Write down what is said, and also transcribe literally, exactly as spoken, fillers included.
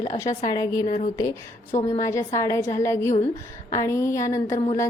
अशा साड्या घेणार होते. सो मी माझ्या साड्या झाल्या घेऊन आणि यानंतर मुलां.